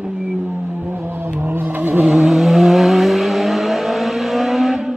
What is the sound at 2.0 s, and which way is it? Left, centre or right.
Vehicle, centre.